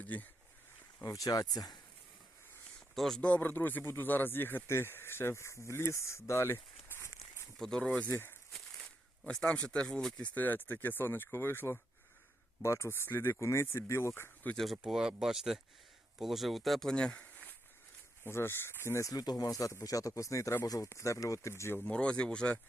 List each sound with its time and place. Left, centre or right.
0.0 s speech: left
1.0 s speech: left
2.9 s speech: centre
3.2 s speech: centre; by 7.4 s left
7.6 s speech: centre
7.9 s speech: left
9.2 s speech: centre
10.2 s speech: left
14.5 s speech: centre
17.2 s a sound: left
18.3 s speech: left
19.0 s speech: left
20.9 s speech: left
21.8 s speech: centre